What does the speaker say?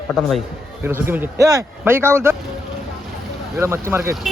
पठाण भाई, इकडे सुकी मिरची. ए भाई, काय बोलतो? इकडं मच्छी मार्केट.